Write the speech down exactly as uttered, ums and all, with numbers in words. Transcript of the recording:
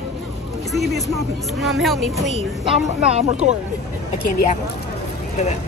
It's gonna be a small piece. Mom, help me, please. I'm, no, I'm recording. A candy apple.